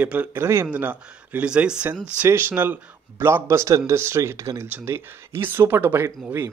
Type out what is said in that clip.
April 28న release అయ్యి sensational blockbuster industry హిట్గా నిలిచింది. ఈ super duper hit movie.